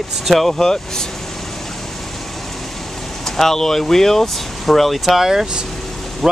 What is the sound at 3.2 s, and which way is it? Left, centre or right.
Speech, centre.